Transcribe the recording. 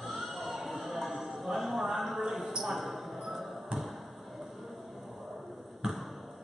One more on the release. One.